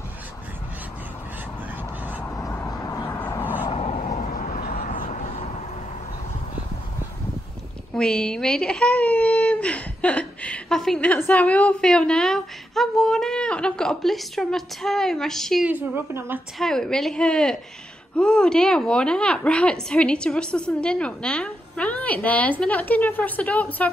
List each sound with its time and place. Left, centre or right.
2.7 s a sound: left
7.9 s speech: centre
11.1 s a woman's voice: left
11.8 s a woman's voice: centre
15.6 s a woman's voice: right
16.5 s a woman's voice: centre; by 23.9 s left